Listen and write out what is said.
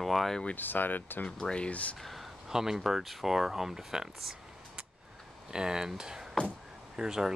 Why we decided to raise hummingbirds for home defense. And here's our